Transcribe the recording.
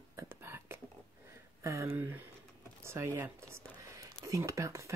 at the back. So yeah, just think about the